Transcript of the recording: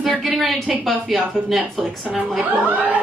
They're getting ready to take Buffy off of Netflix, and I'm like, well,